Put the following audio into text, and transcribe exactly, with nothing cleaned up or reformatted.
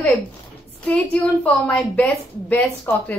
Stay tuned for my best, best cocktail.